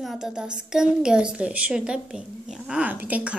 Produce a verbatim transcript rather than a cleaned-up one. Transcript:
Adadusk'ın gözlüğü. Şurada benim ya. Bir de.